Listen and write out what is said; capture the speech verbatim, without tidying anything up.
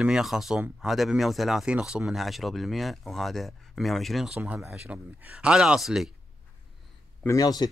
خصم، هذا ب مية وثلاثين خصم منها عشرة بالمية، وهذا مية وعشرين خصمها ب عشرة بالمية. هذا أصلي ب مية وستين.